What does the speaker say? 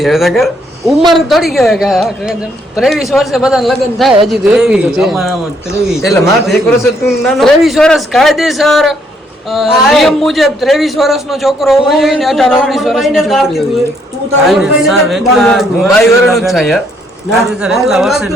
હવે તો કર. ઉંમર થોડી કહેવાય કે 23 વર્ષે બધા લગ્ન થાય, હજી તો 21 તો છે. અમારામાં 23. એટલે મારથી એક વર્ષ જ તું નાનો. 23 વર્ષ કાયદેસર નિયમ મુજબ 23 વર્ષનો છોકરો હોવો જોઈએ ને 18-19 વર્ષની છોકરી હોવી જોઈએ. તું તારા મનમાં હું 22 વર્ષનો જ છું યાર. કાયદેસર એટલા વર્ષે.